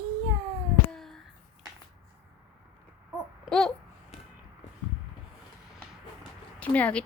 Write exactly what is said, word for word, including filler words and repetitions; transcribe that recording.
이야. 어? 어? 지민아 여기.